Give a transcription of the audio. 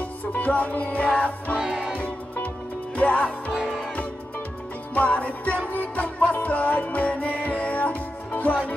Сьогодні я злий, і хмари темні так пасуть мені. Сьогодні.